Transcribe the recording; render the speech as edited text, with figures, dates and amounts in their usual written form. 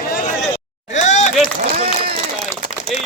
দেশ গঠন করতে চাই। এই।